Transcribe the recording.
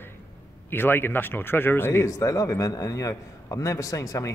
He's like a national treasure, isn't he? He is. They love him, and you know, I've never seen so many.